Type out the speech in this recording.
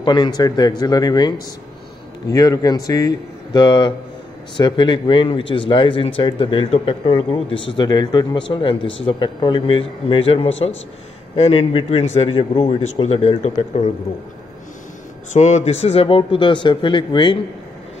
Open inside the axillary veins. Here you can see the cephalic vein which is lies inside the deltopectoral groove. This is the deltoid muscle and this is the pectoral major muscles, and in between there is a groove, it is called the deltopectoral groove. So this is about to the cephalic vein.